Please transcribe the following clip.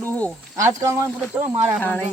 ડોહો. આજકાલમાં પેલો ચલો મારે.